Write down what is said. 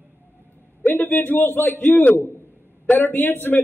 Individuals like you that are the instrument.